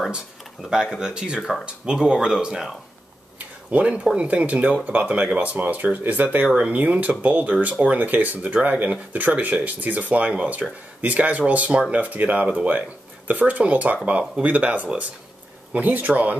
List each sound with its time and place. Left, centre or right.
0.1 s speech: centre
3.3 s speech: right